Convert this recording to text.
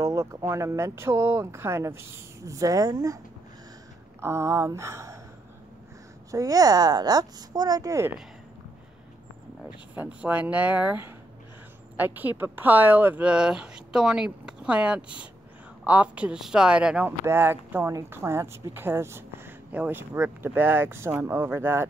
It'll look ornamental and kind of zen. So yeah, that's what I did. And there's a fence line there. I keep a pile of the thorny plants off to the side. I don't bag thorny plants because they always rip the bag, so I'm over that.